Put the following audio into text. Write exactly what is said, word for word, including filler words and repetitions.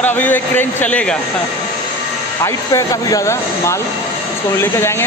अभी ये क्रेन चलेगा, हाइट पे है काफ़ी ज़्यादा माल, इसको हम लेकर जाएंगे।